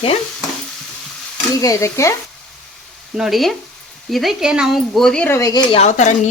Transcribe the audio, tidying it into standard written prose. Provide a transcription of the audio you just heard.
ಈಗ ಇದಕ್ಕೆ ನೋಡಿ, ಇದಕ್ಕೆ ನಾವು ಗೋಧಿ ರವೆಗೆ ಯಾವ ಥರ ನೀರು.